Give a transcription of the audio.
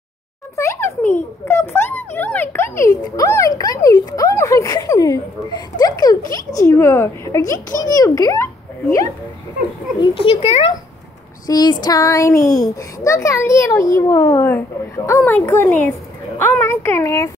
Come play with me. Come play with me. Oh my goodness. Oh my goodness. Oh my goodness. Look how cute you are. Are you cute little girl? Yeah. You cute girl? She's tiny. Look how little you are. Oh my goodness. Oh my goodness.